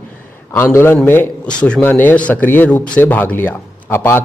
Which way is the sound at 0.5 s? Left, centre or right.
Left.